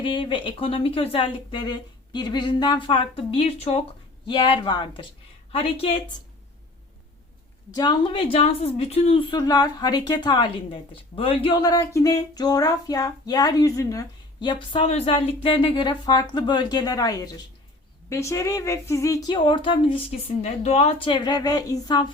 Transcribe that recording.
Ve ekonomik özellikleri birbirinden farklı birçok yer vardır. Hareket. Canlı ve cansız bütün unsurlar hareket halindedir. Bölge olarak yine coğrafya yeryüzünü yapısal özelliklerine göre farklı bölgelere ayırır. Beşeri ve fiziki ortam ilişkisinde doğal çevre ve insan